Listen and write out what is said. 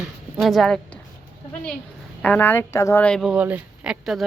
এই যে আরেকটা, এখন আরেকটা ধরাইবো বলে, একটা।